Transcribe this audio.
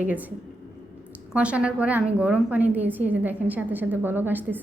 গেছে। কষানোর পরে আমি গরম পানি দিয়েছি, এই যে দেখেন সাথে সাথে বলক আসতেছে।